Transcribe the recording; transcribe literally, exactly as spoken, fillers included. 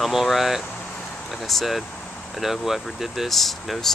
I'm alright. Like I said, I know whoever did this knows.